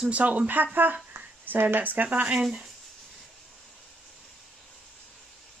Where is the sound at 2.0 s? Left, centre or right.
Right.